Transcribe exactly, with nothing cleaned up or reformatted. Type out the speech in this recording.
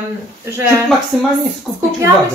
Że Czy maksymalnie skupić skupiamy uwagę.